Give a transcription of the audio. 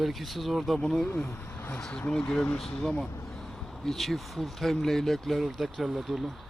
Belki siz orada siz bunu göremiyorsunuz ama içi full time leylekler, ördeklerle dolu.